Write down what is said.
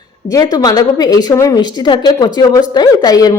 যেহেতু বাঁধাকপি এই সময় মিষ্টি থাকে কচি অবস্থায়, তাই এর